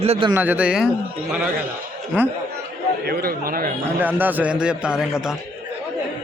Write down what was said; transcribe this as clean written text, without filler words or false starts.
ఎట్లా చెప్తున్నా జత? అంటే అందాజు ఎంత చెప్తున్నారు, ఏం కథ?